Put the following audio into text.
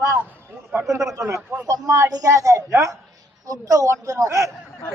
மூணு பட்டம் தானே சொன்னேன். சும்மா அடிக்காத. ஏன்? முட்டை ஓட்டுரும்.